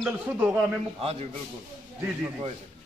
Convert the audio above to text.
शुद्ध होगा हमें। हाँ जी बिल्कुल। जी जी जी।